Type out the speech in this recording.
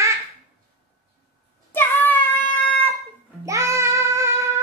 จบ Dah.